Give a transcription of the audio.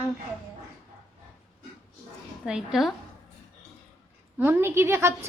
তাই তো। মুন্নি কি দিয়ে খাচ্ছ?